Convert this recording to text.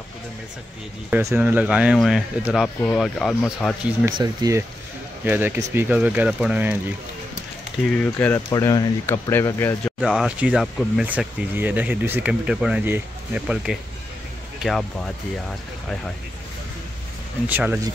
आपको इधर मिल सकती है जी। वैसे इन्होंने लगाए हुए हैं, इधर आपको ऑलमोस्ट हर चीज़ मिल सकती है। ये देखिए स्पीकर वगैरह पड़े हुए हैं जी, टीवी वगैरह पड़े हुए हैं जी, कपड़े वगैरह, जो हर चीज़ आपको मिल सकती है जी। ये देखिए दूसरे कंप्यूटर पड़े हैं जी एप्पल के, क्या बात है यार, हाय हाय। इंशाल्लाह जी।